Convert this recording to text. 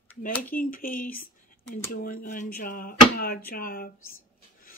Making peace and doing odd jobs.